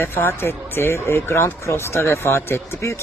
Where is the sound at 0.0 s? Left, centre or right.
Left.